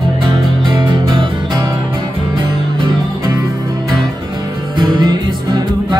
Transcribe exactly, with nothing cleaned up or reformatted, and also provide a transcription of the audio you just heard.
For this blue.